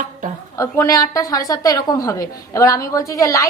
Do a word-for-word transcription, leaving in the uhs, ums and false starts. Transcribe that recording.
ওই পৌনে আটটা সাড়ে সাতটা এরকম হবে। এবার আমি বলছি যে লাইট।